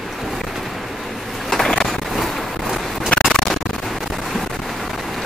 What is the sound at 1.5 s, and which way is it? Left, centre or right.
Vehicle, centre.